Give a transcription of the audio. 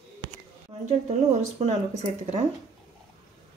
மஞ்சள் தூள் 1 ஸ்பூன் அளவுக்கு சேர்த்துக்கிறேன்.